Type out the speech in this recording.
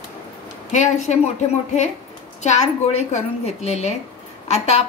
हे असे मोठे मोठे 4 गोळे करून घेतलेले आहेत. आता.